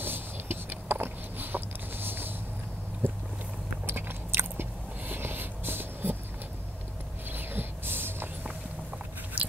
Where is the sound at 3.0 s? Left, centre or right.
Right.